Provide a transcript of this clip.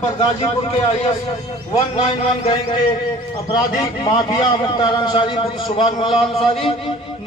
गाजीपुर के IS 191 gang के आपराधिक माफिया मुख्तार अंसारी पुत्र सुभानुल्लाह अंसारी।